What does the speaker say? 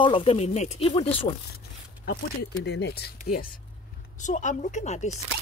All of them in net. Even this one, I put it in the net. Yes. So I'm looking at this.